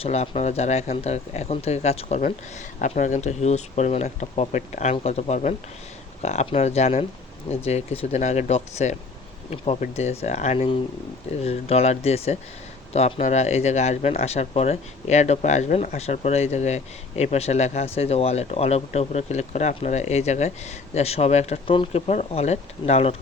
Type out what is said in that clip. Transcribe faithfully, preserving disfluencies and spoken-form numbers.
আসলে আপনারা যারা এখান থেকে এখন থেকে কাজ করবেন, আপনারা কিন্তু হিউজ পরিমাণে একটা প্রফিট আর্ন করতে পারবেন। আপনারা জানেন যে কিছুদিন আগে ডক্সে প্রফিট দিয়েছে, আর্নিং ডলার দিয়েছে। তো আপনারা এই জায়গায় আসবেন, আসার পরে এয়ারড্রপে আসবেন, আসার পরে এই জায়গায় এই পাশে লেখা আছে যে ওয়ালেট, ওয়ালেটের উপরে ক্লিক করে আপনারা এই জায়গায় যে সবাই একটা ton keeper wallet download.